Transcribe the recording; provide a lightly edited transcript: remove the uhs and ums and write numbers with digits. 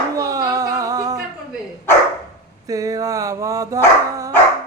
চিৎকার করবে। তেরা ওয়াদা।